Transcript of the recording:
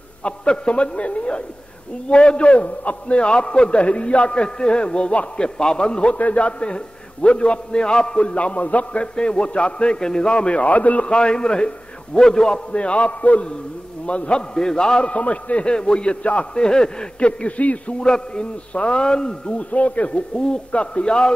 अब तक समझ में नहीं आई। वो जो अपने आप को दहरिया कहते हैं वो वक्त के पाबंद होते जाते हैं। वो जो अपने आप को लामज़हब कहते हैं वो चाहते हैं कि निज़ाम आदिल कायम रहे। वो जो अपने आप को मजहब बेजार समझते हैं वो ये चाहते हैं कि किसी सूरत इंसान दूसरों के हुकूक का ख्याल।